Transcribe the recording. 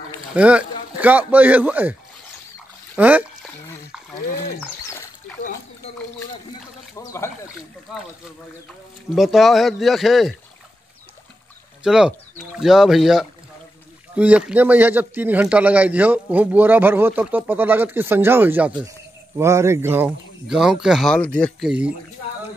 हैं? का भाई है हुआ है? हैं? बताओ है, देख है। चलो जा भैया, तू इतने में ही जब 3 घंटा लगाई दियो, वो बोरा भर हो तब तो पता लागत कि संझा हो जाते। वाह रे गाँव, गाँव के हाल देख के ही।